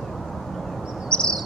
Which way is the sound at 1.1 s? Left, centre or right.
Centre.